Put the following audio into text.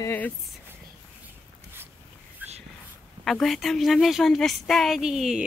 Agora estamos na mesma universidade.